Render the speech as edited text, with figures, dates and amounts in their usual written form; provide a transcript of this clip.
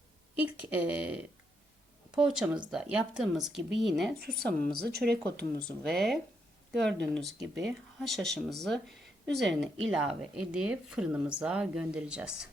İlk poğaçamızda yaptığımız gibi yine susamımızı, çörek otumuzu ve gördüğünüz gibi haşhaşımızı üzerine ilave edip fırınımıza göndereceğiz.